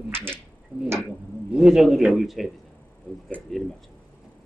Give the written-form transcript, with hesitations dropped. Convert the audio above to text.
평행 이동하면 무회전으로 여기를 쳐야 되잖아. 여기까지 얘를 맞춰.